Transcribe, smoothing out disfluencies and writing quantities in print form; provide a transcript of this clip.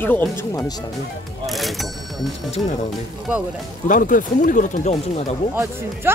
이거 엄청 많으시다고. 엄청나다고. 누가 그래? 나는 그냥 소문이 그렇던데 엄청나다고? 아, 진짜?